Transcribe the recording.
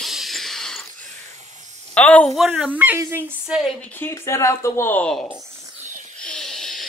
Oh, what an amazing save. He keeps that out the wall.